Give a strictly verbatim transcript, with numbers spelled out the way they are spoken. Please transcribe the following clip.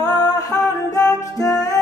春が来て。